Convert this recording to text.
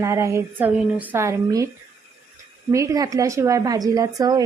आहे चवीनुसार मीठ. मीठ घातल्याशिवाय भाजीला चव.